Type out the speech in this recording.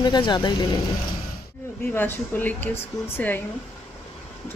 हमने कहा ज़्यादा ही ले लेंगे। अभी वाशु को लेके स्कूल से आई हूँ।